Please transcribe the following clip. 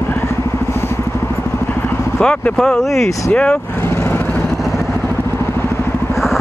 Fuck the police, yo.